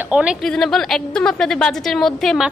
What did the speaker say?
অনেক রিজনেবল, একদম আপনাদের বাজেটের মধ্যে।